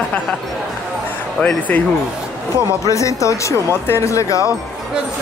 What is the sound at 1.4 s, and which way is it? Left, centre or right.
Speech, centre.